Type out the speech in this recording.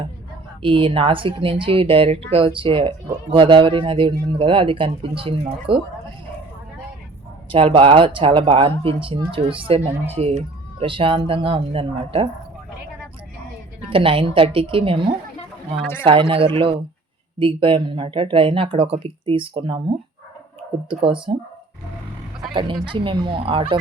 ఈ నాసిక్ నుంచి డైరెక్ట్గా వచ్చే గోదావరి నది ఉంటుంది కదా, అది కనిపించింది మాకు. చాలా బాగా అనిపించింది చూస్తే, మంచి ప్రశాంతంగా ఉందన్నమాట. ఇక 9:30కి మేము సాయినగర్లో దిగిపోయామన్నమాట ట్రైన్. అక్కడ ఒక పిక్ తీసుకున్నాము గుర్తు కోసం. అక్కడి నుంచి మేము ఆటో.